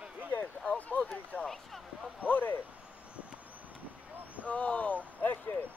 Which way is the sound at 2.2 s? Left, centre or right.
Left.